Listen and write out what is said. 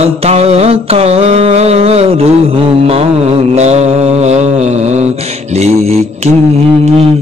अताकार हूँ मौला, लेकिन।